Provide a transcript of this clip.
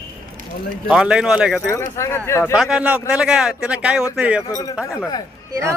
Online वाला आहे का ते? हा, सांगा ना त्याला, काय त्याला काय होत नाही असं सांगा ना.